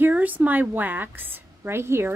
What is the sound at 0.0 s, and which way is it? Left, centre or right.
A woman's voice, right.